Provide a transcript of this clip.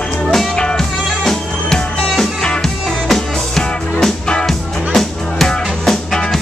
(no speech)